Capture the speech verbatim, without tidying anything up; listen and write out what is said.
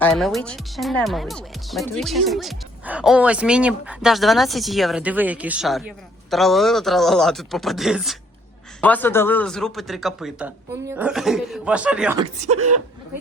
I'm a witch and I'm a witch. But witch is witch. Ось, міні. Даш, дванадцять євро, диви, який шар. Тралала, тралала тут попадеться. Вас удалили з групи "Три копита". Он меня тоже удалил. Ваша реакція.